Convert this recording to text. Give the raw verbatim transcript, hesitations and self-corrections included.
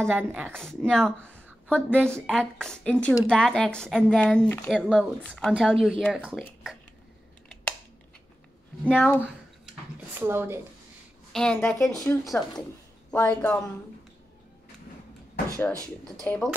An X. Now put this X into that X and then it loads until you hear a click. Now it's loaded and I can shoot something like, um, should I shoot the table?